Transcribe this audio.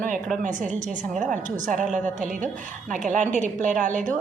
ఎక్కడో మెసేజ్లు చేశాను కదా, వాళ్ళు చూసారో లేదో తెలీదు, నాకు ఎలాంటి రిప్లై రాలేదు.